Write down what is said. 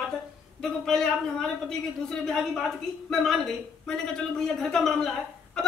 है। देखो पहले आपने हमारे पति के दूसरे ब्याह की बात की, मैं मान गई, मैंने कहा चलो भैया घर का मामला है। अब।